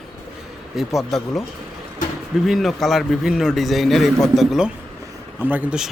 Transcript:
এই পর্দাগুলো বিভিন্ন কালার বিভিন্ন ডিজাইনের এই পর্দাগুলো আমরা কিন্তু।